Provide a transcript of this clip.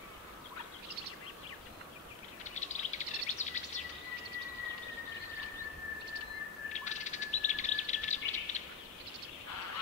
(no speech)